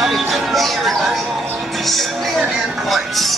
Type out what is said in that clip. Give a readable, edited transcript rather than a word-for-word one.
Hey everybody, stand in place.